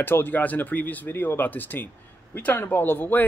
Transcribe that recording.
I told you guys in the previous video about this team. We turn the ball over way